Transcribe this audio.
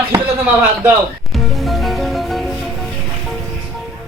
খিদে লাগছে মা, ভাত দাও।